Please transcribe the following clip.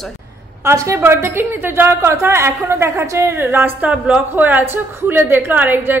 আজকে birthday cake নিতে যাওয়ার কথা, এখনো দেখাচ্ছে রাস্তা ব্লক হয়ে আছে, খুলে দেখলো আরেক জায়গায়।